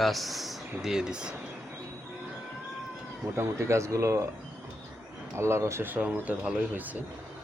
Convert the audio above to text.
গাছ দিয়ে দিছি। মোটামুটি গাছগুলো আল্লাহর অশেষ রহমতে ভালোই হয়েছে।